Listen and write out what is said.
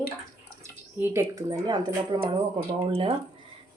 Heat ఎక్కుతుందండి. అంతలోపల మనం ఒక బౌల్లో.